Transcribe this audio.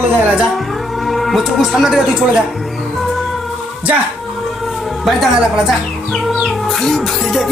চলে যা এলা, যা। মোর চোখের সামনে থেকে তুই চলে যা। যা। বাড়িত আলা পালা, যা। খালি ভাইটা।